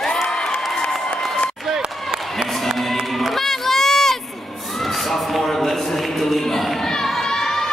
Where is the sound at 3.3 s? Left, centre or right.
Centre.